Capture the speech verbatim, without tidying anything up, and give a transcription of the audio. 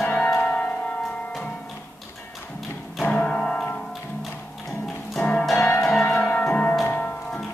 (no speech)